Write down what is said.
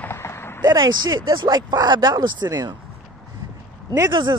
That ain't shit. That's like $5 to them. Niggas is